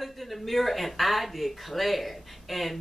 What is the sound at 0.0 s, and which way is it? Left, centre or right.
Speech, centre.